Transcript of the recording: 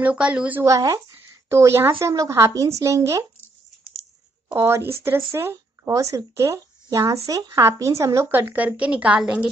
लोग का लूज हुआ है, तो यहाँ से हम लोग हाफ इंच लेंगे और इस तरह से क्रॉस करके यहाँ से हाफ इंच हम लोग कट करके निकाल देंगे।